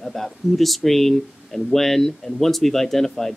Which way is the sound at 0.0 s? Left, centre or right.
Centre.